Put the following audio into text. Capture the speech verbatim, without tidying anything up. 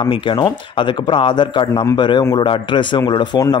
காமிக்கணும். அதுக்கப்புறம் Aadhaar card number, உங்களோட அட்ரஸ்ஸு, உங்களோட ஃபோன்.